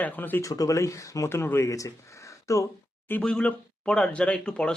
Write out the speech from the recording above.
এখনও সেই ছোটোবেলায় মতন রয়ে গেছে। তো এই বইগুলো পড়ার যারা একটু পড়া।